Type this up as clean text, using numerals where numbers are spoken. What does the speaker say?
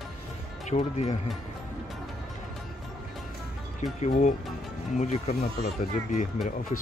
छोड़ दिया है, क्योंकि वो मुझे करना पड़ा था जब ये मेरा ऑफिस।